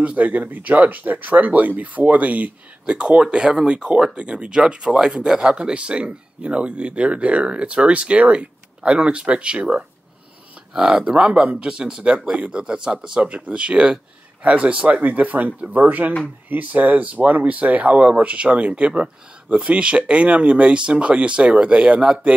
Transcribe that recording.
They're going to be judged. They're trembling before the court, the heavenly court. They're going to be judged for life and death. How can they sing? You know, it's very scary. I don't expect Shira. The Rambam, just incidentally, that's not the subject of this year, has a slightly different version. He says, why don't we say Hallel Rosh Hashanah Yom Kippur? Lefisha Einam Yemei Simcha Yisera. They are not days.